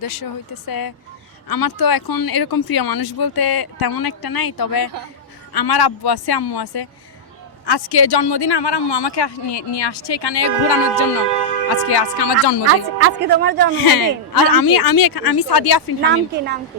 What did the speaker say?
উদ্দেশ্য হইতেছে, আমার তো এখন এরকম প্রিয় মানুষ বলতে তেমন একটা নাই, তবে আমার আব্বু আছে, আম্মু আছে। আজকে জন্মদিন, আমার আম্মু আমাকে নিয়ে আসছে এখানে ঘোরানোর জন্য। আজকে আমার জন্মদিন। আজকে তোমার জন্মদিন। হ্যাঁ, আর আমি সাদিয়া আফরিন হামিম। নাম কি, নাম কি?